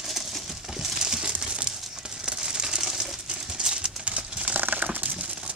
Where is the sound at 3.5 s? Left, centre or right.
Right.